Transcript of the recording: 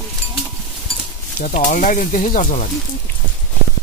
त्यहाँ त हल्लाइदियो भने त्यसै चढ्छ होला नि।